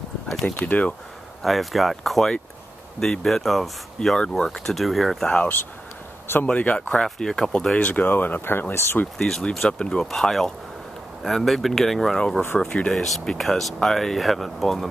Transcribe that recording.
I think you do. I have got quite the bit of yard work to do here at the house. Somebody got crafty a couple days ago and apparently swept these leaves up into a pile, and they've been getting run over for a few days because I haven't blown them.